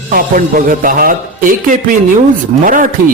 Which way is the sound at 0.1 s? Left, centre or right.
Right.